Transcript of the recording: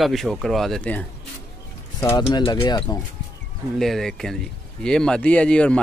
का भी शौक करवा देते हैं साथ में लगे हाथों। ले देखें जी, ये मादी है जी और।